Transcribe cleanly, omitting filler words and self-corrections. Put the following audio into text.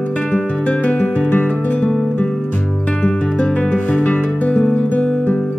(no speech)